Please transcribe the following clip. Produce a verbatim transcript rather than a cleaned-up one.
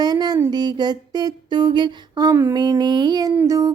അന്തികത്തെത്തുകിൽ അമ്മിണി എന്തു.